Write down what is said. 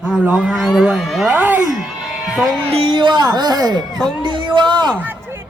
ห้ามร้องไห้ด้วยเฮ้ยทรงดีว่ะ เฮ้ย ทรงดีว่ะ